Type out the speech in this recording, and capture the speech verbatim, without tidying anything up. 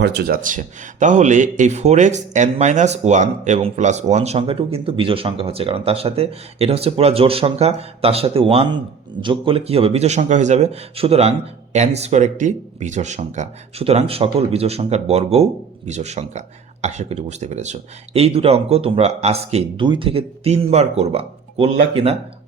বিভাজ্য যাচ্ছে। তাহলে এই four x n minus one এবং প্লাস ওয়ান সংখ্যাটিও কিন্তু বিজোড় সংখ্যা হচ্ছে, কারণ তার সাথে এটা হচ্ছে পুরো জোড় সংখ্যা, তার সাথে ওয়ান যোগ করলে কী হবে? বিজোড় সংখ্যা হয়ে যাবে। সুতরাং এন স্কোয়ার একটি বিজোড় সংখ্যা। সুতরাং সকল বিজোড় সংখ্যার বর্গও বিজোড় সংখ্যা। আশা করি বুঝতে পেরেছো। এই দুটো অঙ্ক তোমরা আজকে দুই থেকে তিনবার করবা, করলা কিনা।